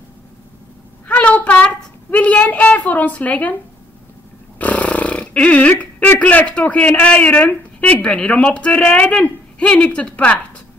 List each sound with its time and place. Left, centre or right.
1.0 s a sound: centre
4.6 s dog: centre
6.1 s speech: centre